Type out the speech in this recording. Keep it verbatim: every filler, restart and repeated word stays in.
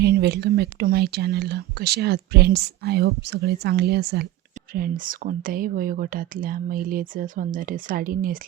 And welcome back to my channel. कसे आहात friends? I hope सगळे चांगले असाल. फ्रेंड्स, कोणत्याही वयोगटातल्या महिलेचं सौंदर्य साडी नेसल्या.